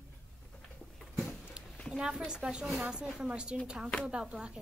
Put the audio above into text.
And now for a special announcement from our student council about Black